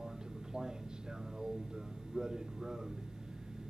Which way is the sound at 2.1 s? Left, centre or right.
Centre.